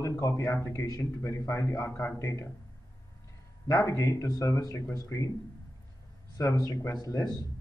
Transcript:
GoldenCopy application to verify the archived data. Navigate to Service Request screen, Service Request List,